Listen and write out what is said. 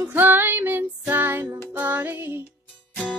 Climb inside my body.